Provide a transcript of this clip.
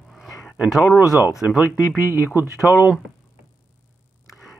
And total results. Inflict DP equal to total.